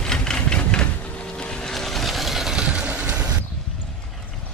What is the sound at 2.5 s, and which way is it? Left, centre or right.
Vehicle, centre.